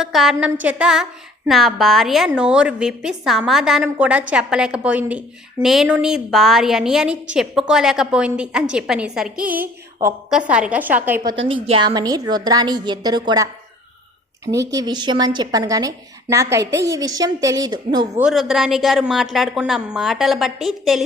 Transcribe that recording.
కారణం చేత నా భార్య నోరు విప్పి సమాధానం కూడా చెప్పలేకపోయింది, నేను నీ భార్యని అని చెప్పుకోలేకపోయింది అని చెప్పనేసరికి ఒక్కసారిగా షాక్ అయిపోతుంది యామని, రుద్రాని ఇద్దరు కూడా. నీకు ఈ విషయం అని చెప్పాను కానీ నాకైతే ఈ విషయం తెలీదు, నువ్వు రుద్రాణి గారు మాట్లాడుకున్న మాటలు బట్టి.